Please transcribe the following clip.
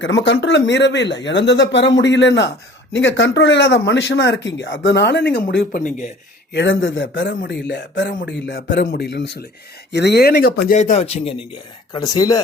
நம்ம கண்ட்ரோலை மீறவே இல்லை. இழந்ததை பெற முடியலன்னா நீங்கள் கண்ட்ரோல் இல்லாத மனுஷனாக இருக்கீங்க. அதனால நீங்கள் முடிவு பண்ணீங்க இழந்ததை பெற முடியல, பெற முடியல, பெற முடியலன்னு சொல்லி. இதையே நீங்கள் பஞ்சாயத்தாக வச்சிங்க. நீங்கள் கடைசியில்.